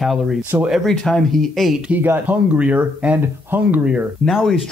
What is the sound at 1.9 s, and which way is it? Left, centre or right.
Speech, right.